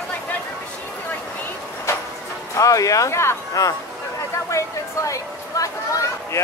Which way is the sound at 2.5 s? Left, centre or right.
Left.